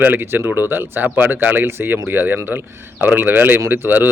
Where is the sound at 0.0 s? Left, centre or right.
Right.